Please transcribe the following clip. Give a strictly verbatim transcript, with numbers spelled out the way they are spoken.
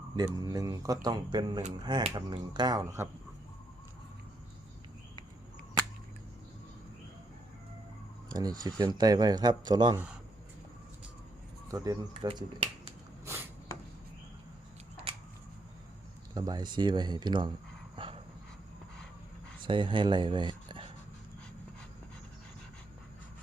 เด่นหนึ่งก็ต้องเป็นหนึ่งห้ากับหนึ่งเก้านะครับ อันนี้ขีดเส้นใต้ไว้ครับ ตัวร่อง ตัวเด่นแล้วสิ ระบายสีไว้ให้พี่น้อง ใส่ไฮไลท์ไว้